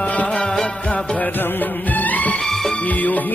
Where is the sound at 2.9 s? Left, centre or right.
Left.